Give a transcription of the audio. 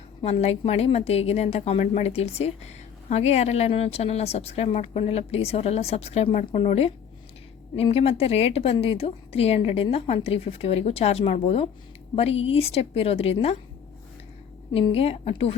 ಒಂದು ಲೈಕ್ ಮಾಡಿ ಮತ್ತು ಹೇಗಿದೆ ಅಂತ ಕಾಮೆಂಟ್ ಮಾಡಿ ತಿಳಿಸಿ. ಹಾಗೆ ಯಾರೆಲ್ಲ ನನ್ನ ಚಾನಲ್ನ ಸಬ್ಸ್ಕ್ರೈಬ್ ಮಾಡ್ಕೊಂಡಿಲ್ಲ, ಪ್ಲೀಸ್ ಅವರೆಲ್ಲ ಸಬ್ಸ್ಕ್ರೈಬ್ ಮಾಡ್ಕೊಂಡು ನೋಡಿ. ನಿಮಗೆ ಮತ್ತು ರೇಟ್ ಬಂದಿದ್ದು 300ರಿಂದ ಒಂದು 350ವರೆಗೂ ಚಾರ್ಜ್ ಮಾಡ್ಬೋದು. ಬರೀ ಈ ಸ್ಟೆಪ್ ಇರೋದ್ರಿಂದ ನಿಮಗೆ ಟೂ.